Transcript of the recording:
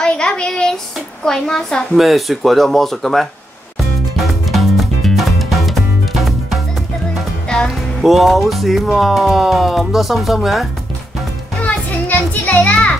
我而家表演雪櫃魔術。咩雪櫃都有魔術嘅咩？噔噔噔。哇，好閃喎，咁多心心嘅。因為情人節嚟啦。